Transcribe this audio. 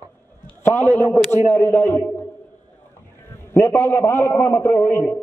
पालेलुङको चिनारीलाई नेपाल र भारतमा मात्र होइन।